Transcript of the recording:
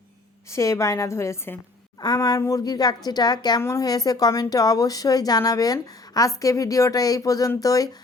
সে বায়না ধরেছে। আমার মুরগির কাকচিটা কেমন হয়েছে কমেন্টে অবশ্যই জানাবেন। আজকে ভিডিওটা এই পর্যন্তই।